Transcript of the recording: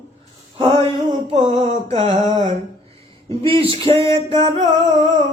হয় উপকার, বিষ খেয়ে কারো।